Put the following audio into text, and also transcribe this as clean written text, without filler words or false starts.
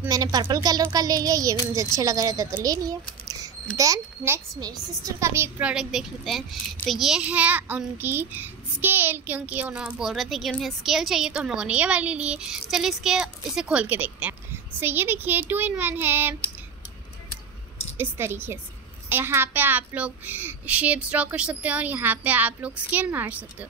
मैंने purple colour का ले लिया, ये भी मुझे अच्छे लग रहा था तो ले लिया। Then next मेरी सिस्टर का भी एक प्रोडक्ट देख लेते हैं। तो ये है उनकी स्केल, क्योंकि उन्होंने बोल रहे थे कि उन्हें स्केल चाहिए तो हम लोगों ने ये वाली लिए। चलिए इसे खोल के देखते हैं। सो ये देखिए 2 in 1 है इस तरीके से। यहाँ पे आप लोग शेप्स ड्रॉ कर सकते हो और यहाँ पे आप लोग स्केल मार सकते हो।